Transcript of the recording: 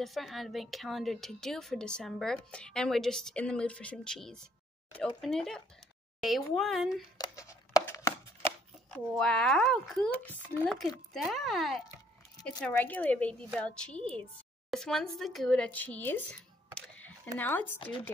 Different advent calendar to do for December, and we're just in the mood for some cheese. Open it up. Day one. Wow, Coops, look at that. It's a regular Babybel cheese. This one's the Gouda cheese. And now let's do day.